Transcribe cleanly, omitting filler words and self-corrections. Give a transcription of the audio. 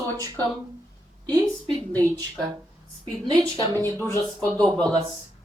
Точком. І спідничка. Спідничка мені дуже сподобалась.